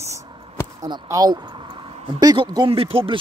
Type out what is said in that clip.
And I'm out. And big up Gumby Publishing.